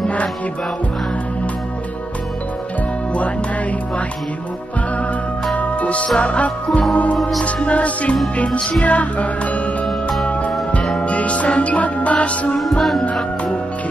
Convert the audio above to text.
Nahibawan, wanay mahimo pa, usa ako na sintensyahan, bisan magbasol man ako.